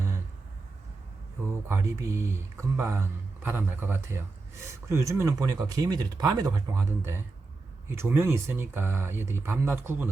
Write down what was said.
요 과립이 금방 바닥날 것 같아요. 그리고 요즘에는 보니까 개미들이 또 밤에도 활동하던데, 이 조명이 있으니까 얘들이 밤낮 구분.